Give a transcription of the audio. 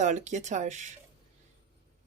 Kadarlık yeter.